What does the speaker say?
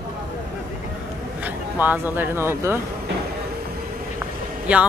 Mağazaların olduğu.